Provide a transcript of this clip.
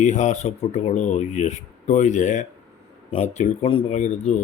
ಇತಿಹಾಸ ಪುಟಗಳು ಎಷ್ಟೋ ಇದೆ. ನಾವು ತಿಳ್ಕೊಳ್ಬೇಕಾಗಿರೋದು.